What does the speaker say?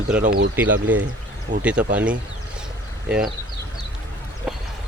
समुद्राला ओटी लागली आहे. ओटीचं पाणी या.